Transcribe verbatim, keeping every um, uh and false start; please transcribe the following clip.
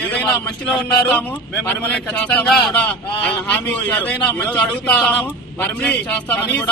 ఏదైనా మంచిలో ఉన్నారు. మేము మిమ్మల్ని ఖచ్చితంగా కూడా ఆయన హామీ ఇచ్చారు. ఏదైనా మంచి అడుగుతాము, పర్మనెంట్ చేస్తామని కూడా.